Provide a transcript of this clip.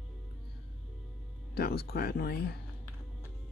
That was quite annoying.